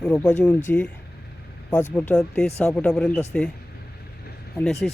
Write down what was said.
रोपाची उंची 5 फुटा ते 6 फुटापर्यंत असते आणि अशी.